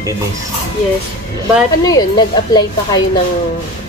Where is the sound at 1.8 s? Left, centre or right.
Centre.